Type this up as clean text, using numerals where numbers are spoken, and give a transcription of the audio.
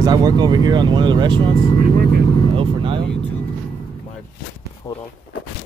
I work over here on one of the restaurants. Where do you work at? El Fornaio. YouTube. Hold on.